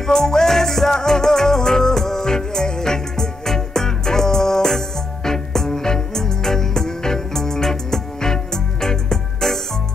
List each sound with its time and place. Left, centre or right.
0.0 s music: centre